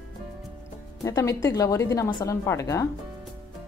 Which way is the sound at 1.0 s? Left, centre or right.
Centre.